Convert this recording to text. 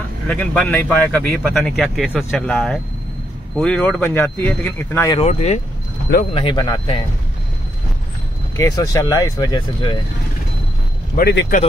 लेकिन बन नहीं पाया कभी, पता नहीं क्या केस चल रहा है। पूरी रोड बन जाती है लेकिन इतना ये रोड ये लोग नहीं बनाते हैं, केस चल रहा है इस वजह से जो है बड़ी दिक्कत।